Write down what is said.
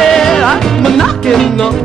I'm knocking.